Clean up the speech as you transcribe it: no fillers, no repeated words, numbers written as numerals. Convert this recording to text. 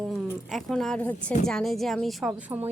এখন আর হচ্ছে জানে যে আমি সব সময়।